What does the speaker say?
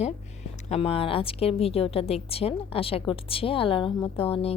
আমার আজকের ভিডিওটা দেখছেন, আশা করছি আল্লাহর রহমতে অনেক।